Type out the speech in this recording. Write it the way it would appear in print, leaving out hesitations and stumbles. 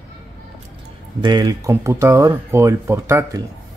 del computador o el portátil.